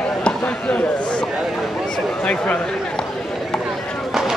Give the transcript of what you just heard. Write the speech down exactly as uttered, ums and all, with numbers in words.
Thanks, brother.